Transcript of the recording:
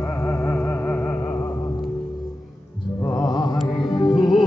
Dein.